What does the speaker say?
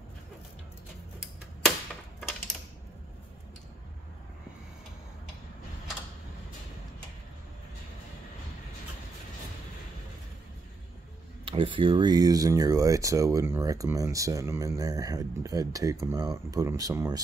If you're reusing your lights, I wouldn't recommend setting them in there. I'd take them out and put them somewhere.